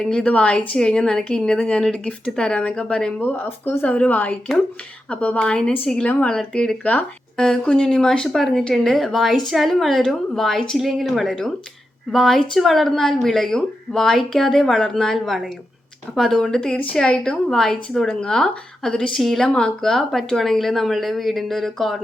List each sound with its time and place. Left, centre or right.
0.0 s speech: centre
3.2 s speech: left
5.4 s speech: centre
6.1 s speech: left
6.3 s speech: centre
10.8 s speech: centre
12.1 s speech: centre